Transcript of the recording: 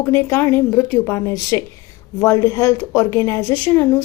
રોગને કારણે મૃત્યુ પામે છે. World health organisation અનુસાર.